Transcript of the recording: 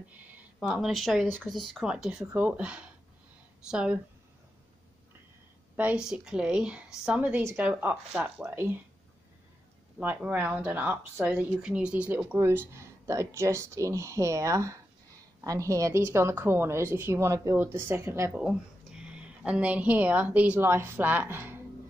Right, I'm going to show you this because this is quite difficult. So basically, some of these go up that way, like round and up, so that you can use these little grooves that are just in here and here. These go on the corners if you want to build the second level. And then here, these lie flat.